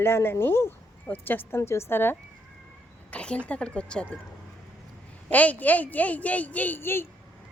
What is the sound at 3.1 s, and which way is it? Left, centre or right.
A woman's voice, centre.